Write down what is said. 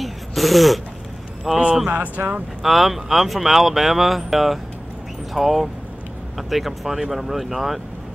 He's from Asstown. I'm from Alabama. I'm tall. I think I'm funny, but I'm really not.